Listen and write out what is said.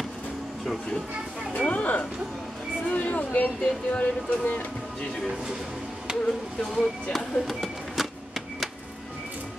チョロ Q？うん。数量限定って言われるとね、じいじがやること。うんって思っちゃう。